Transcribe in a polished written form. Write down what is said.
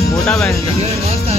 मोठा बँड.